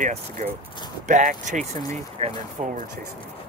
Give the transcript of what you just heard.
He has to go back chasing me and then forward chasing me.